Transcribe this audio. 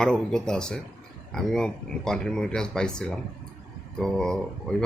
অভিজ্ঞতা আছে, আমিও কন্টেন্ট মনিটাইজ পাইছিলাম। তো ওইভাবে।